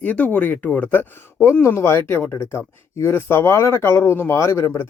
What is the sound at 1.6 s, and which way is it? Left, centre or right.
Speech, left.